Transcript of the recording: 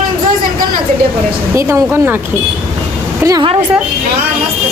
જોઈશે ને કરી નાખજે ડેકોરેશન. એ તો હું કરી નાખી. કૃષ્ણ, સારું છે. હા, મસ્ત.